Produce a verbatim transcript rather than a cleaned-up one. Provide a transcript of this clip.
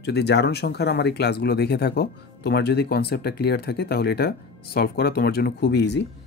যদি জারণ সংখ্যার আমার এই ক্লাসগুলো দেখে থাকো, তোমার যদি কনসেপ্টটা ক্লিয়ার থাকে, তাহলে এটা সলভ করা তোমার জন্য খুবই ইজি।